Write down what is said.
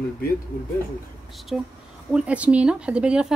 البيض والبيج والكحل. شفتوا؟ والاثمنه بحال دابا دايرة.